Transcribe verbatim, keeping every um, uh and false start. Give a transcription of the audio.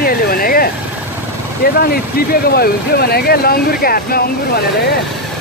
यसले भने क्या, त्यो त नि टिपेको भए हुन्थ्यो भने क्या, लङ्गुरको हातमा अङ्गुर भनेर क्या।